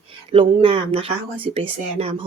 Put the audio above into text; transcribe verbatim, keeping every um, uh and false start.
ลงน้ำนะคะ เราก็สิไปแช่น้ำ